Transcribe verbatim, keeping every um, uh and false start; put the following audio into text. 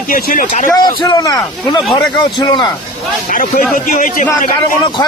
কেউ ছিল কারো? কেউ ছিল না, কোনো ঘরে কেউ ছিল না। কারো ক্ষয়ক্ষতি হয়েছে? না, কারো কোনো ক্ষয়।